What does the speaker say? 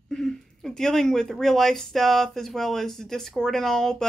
Dealing with real life stuff as well as Discord and all, but.